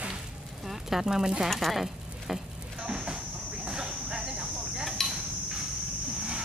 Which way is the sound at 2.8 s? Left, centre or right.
Right.